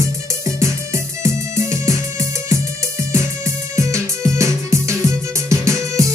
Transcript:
(no speech)